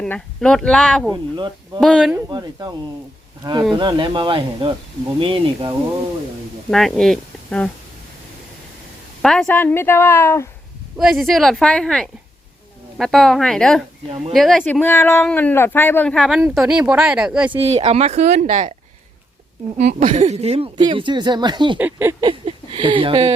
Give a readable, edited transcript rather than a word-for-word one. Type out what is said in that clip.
นะรถล่าผู้ ขึ้นรถบ่ บืน บ่ได้ต้องหาตัวนั้นแหละมาไว้ให้รถบ่มีนี่ก็โอ้ยเอาอีกแล้ว นางอีกเนาะไปซันมิแต่ว่าเอ้ยสิซื้อหลอดไฟให้ มาต่อให้เด้อ สิเอามือ เดี๋ยวเอ้ยสิเมื่อลองหลอดไฟเบิ่งถ้ามันตัวนี้บ่ได้เด้อเอ้ยสิเอามาคืนได้ ที่ทิม ทิม ที่ชื่อใช่ไหมเดี๋ยว